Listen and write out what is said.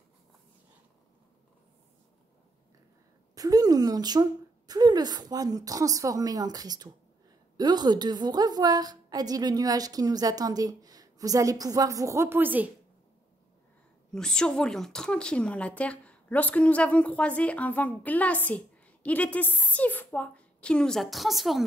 Plus nous montions, plus le froid nous transformait en cristaux. Heureux de vous revoir, a dit le nuage qui nous attendait. Vous allez pouvoir vous reposer. Nous survolions tranquillement la terre lorsque nous avons croisé un vent glacé. Il était si froid qu'il nous a transformés.